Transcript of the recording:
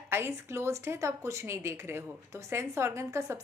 Eyes closed है तो आप कुछ नहीं देख रहे हो। तो सेंस ऑर्गन का सबसे